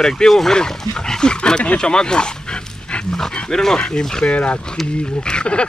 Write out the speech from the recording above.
Hiperactivo, miren. Anda como un chamaco. Mírenlo. Imperativo.